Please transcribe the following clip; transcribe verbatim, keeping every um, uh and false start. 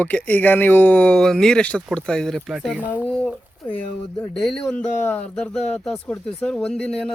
Okay, ಈಗ ನೀವು ನೀರು ಎಷ್ಟೊತ್ತು ಕೊಡ್ತಾ ಇದ್ದೀರಿ ಸರ್ ಪ್ಲಾಟಿಗೆ? ನಾವು ಡೈಲಿ ಒಂದು ಅರ್ಧ ಅರ್ಧ ತಾಸು ಕೊಡ್ತೀವಿ ಸರ್. ಒಂದಿನ.